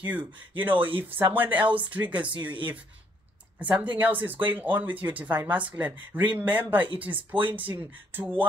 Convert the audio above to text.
You. You know, if someone else triggers you, if something else is going on with your divine masculine, remember it is pointing towards